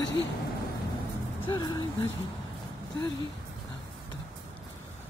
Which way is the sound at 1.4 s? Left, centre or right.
Centre.